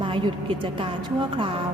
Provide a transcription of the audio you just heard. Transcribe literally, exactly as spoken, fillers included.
มาหยุดกิจการชั่วคราว